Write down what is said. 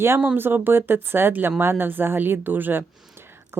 Об'ємом зробити, це для мене взагалі дуже.